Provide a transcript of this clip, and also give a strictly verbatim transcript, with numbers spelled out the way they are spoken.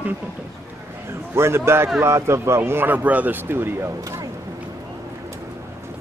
We're in the back lot of uh, Warner Brothers Studios.